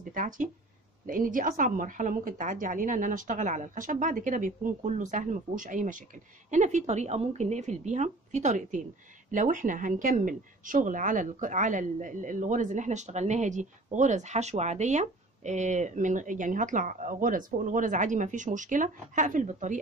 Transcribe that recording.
بتاعتي، لأن دي أصعب مرحلة ممكن تعدي علينا ان أنا اشتغل على الخشب. بعد كده بيكون كله سهل ما فيهوش اي مشاكل. هنا في طريقه ممكن نقفل بيها، في طريقتين. لو إحنا هنكمل شغل على الغرز اللي إحنا اشتغلناها دي غرز حشو عادية، من يعني هطلع غرز فوق الغرز عادي ما فيش مشكلة، هقفل بالطريقة.